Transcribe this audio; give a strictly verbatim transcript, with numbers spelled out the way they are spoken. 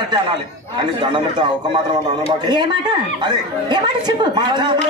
అనాలి అని దండం పెడతా. ఒక మాత్రం అనాలి. ఏ మాట? అదే ఏ మాట చెప్పు. మాట.